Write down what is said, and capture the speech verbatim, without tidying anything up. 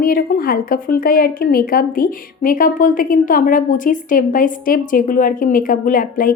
আমি এরকম হালকা ফুলকাই আর কি মেকআপ দিই। মেকআপ বলতে কিন্তু আমরা বুঝি step by step যেগুলো আর কি মেকআপগুলো অ্যাপ্লাই।